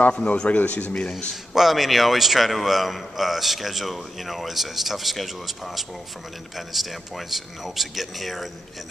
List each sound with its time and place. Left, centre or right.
0.1 s a man's voice: left
0.8 s speech: left
1.5 s a man's voice: centre